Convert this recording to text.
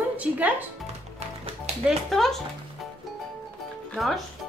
Chicas, de estos dos.